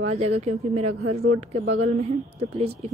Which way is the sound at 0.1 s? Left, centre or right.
Right.